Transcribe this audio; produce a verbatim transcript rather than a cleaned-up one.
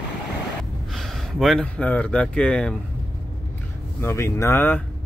Bueno, la verdad que no vi nada.